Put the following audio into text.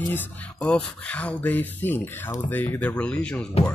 Of how they think, how the religions work.